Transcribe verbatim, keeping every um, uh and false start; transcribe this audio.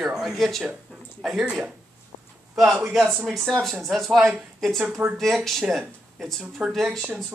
I get you. I hear you. But we got some exceptions. That's why it's a prediction. It's a prediction. So